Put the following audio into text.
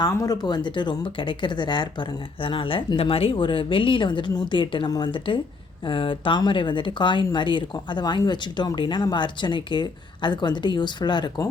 தாமரைப்பூ வந்துட்டு ரொம்ப கிடைக்கிறது ரேர் பாருங்கள். அதனால் இந்த மாதிரி ஒரு வெள்ளியில் வந்துட்டு 108 நம்ம வந்துட்டு தாமரை வந்துட்டு காயின் மாதிரி இருக்கும். அதை வாங்கி வச்சுக்கிட்டோம் அப்படின்னா நம்ம அர்ச்சனைக்கு அதுக்கு வந்துட்டு யூஸ்ஃபுல்லாக இருக்கும்.